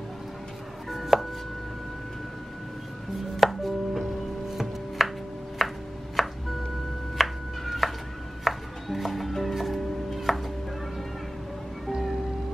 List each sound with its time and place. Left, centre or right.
0.8 s chopping: centre
3.3 s chopping: centre
6.2 s music: centre
7.2 s a sound: centre
8.5 s music: centre